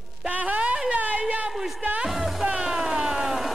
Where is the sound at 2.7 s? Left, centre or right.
Centre.